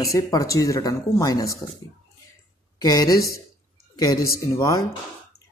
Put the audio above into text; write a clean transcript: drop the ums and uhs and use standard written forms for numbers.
से purchase return को minus करके। Carriage inward.